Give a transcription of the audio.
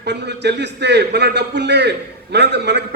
పన్నులు చెల్లిస్తే మన డబ్బుల్నే మనకి.